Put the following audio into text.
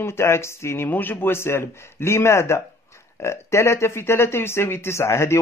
متعاكستين، موجب وسالب. لماذا؟ 3 في 3 يساوي 9، هذه.